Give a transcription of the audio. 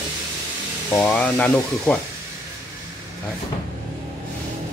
Có nano khử khuẩn. Đấy.